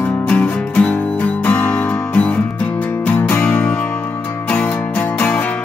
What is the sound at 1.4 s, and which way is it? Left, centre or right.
Music, left.